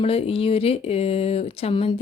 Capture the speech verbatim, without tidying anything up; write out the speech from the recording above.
നമ്മൾ ഈ ഒരു ചമ്മന്തി.